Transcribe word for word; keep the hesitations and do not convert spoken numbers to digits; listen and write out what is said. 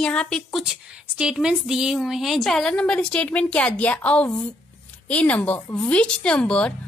यहाँ पे कुछ स्टेटमेंट्स दिए हुए हैं। पहला नंबर स्टेटमेंट क्या दिया है, A number, which number।